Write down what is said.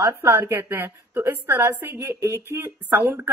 Flower कहते हैं। तो इस तरह से ये एक ही साउंड का।